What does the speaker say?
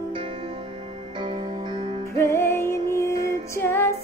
Praying you just.